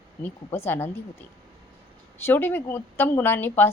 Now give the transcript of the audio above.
मी खूपच आनंदी होते. शेवटी मी उत्तम गुणांनी पास.